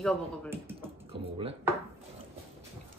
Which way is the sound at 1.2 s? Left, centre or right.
Centre.